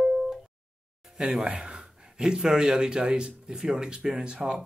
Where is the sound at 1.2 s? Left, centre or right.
Centre.